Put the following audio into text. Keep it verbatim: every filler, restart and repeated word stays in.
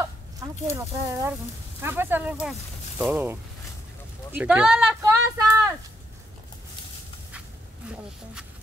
Ah, que lo trae de largo. Ah, pues se le fue. Todo. Y todas las cosas.